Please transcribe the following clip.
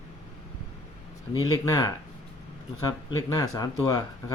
อันนี้เลขหน้า นะครับ เลขหน้า 3 ตัวนะครับ